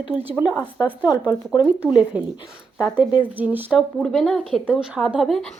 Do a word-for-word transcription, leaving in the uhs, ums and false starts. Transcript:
তুলছি বলে আস্তে আস্তে অল্প অল্প করে আমি তুলে ফেলি, তাতে বেশ জিনিসটাও পুড়বে না, খেতেও স্বাদ হবে।